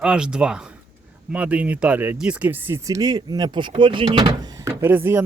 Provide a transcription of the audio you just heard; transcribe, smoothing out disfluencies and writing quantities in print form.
H2. Made in Italia. Диски всі цілі, не пошкоджені. Резина.